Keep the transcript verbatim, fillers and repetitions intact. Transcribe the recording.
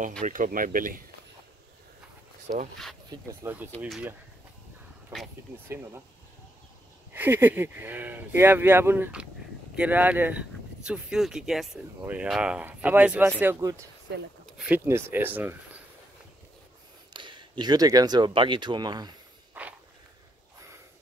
Record my belly. So, Fitness-Leute, so wie wir. Kann man Fitness sehen, oder? Ja, wir haben gerade zu viel gegessen. Oh ja. Aber es war sehr gut, sehr lecker. Fitness-Essen. Ich würde gerne so eine Buggy-Tour machen.